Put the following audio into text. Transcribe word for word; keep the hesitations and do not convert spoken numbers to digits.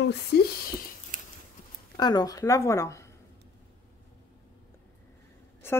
Aussi. Alors, là voilà. Ça,